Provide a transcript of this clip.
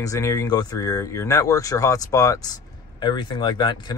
In here, you can go through your networks, your hotspots, everything like that.